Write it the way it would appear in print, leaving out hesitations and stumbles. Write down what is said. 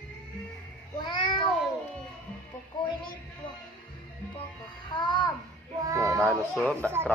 វ៉ាវបកគួយនេះពណ៌ក្រហមវ៉ា Dinosaur ដាក់ក្រ។